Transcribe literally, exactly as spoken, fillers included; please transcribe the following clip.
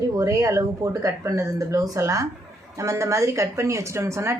ஒரே அளவு போட்டு கட் பண்ணது இந்த ப்ளவுஸ் எல்லாம். நம்ம இந்த மாதிரி கட் பண்ணி வச்சிட்டோம்னு சொன்னால்.